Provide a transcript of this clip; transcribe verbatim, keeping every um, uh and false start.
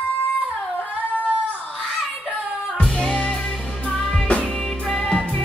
I don't care if my